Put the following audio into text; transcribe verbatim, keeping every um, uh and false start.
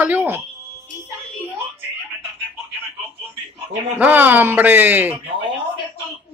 Salió. ¿Cómo? No, hombre. No.